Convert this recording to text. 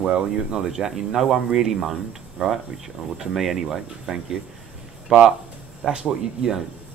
Well, and you acknowledge that. No one really moaned, right? Which, well, to me anyway, thank you. But that's what you know.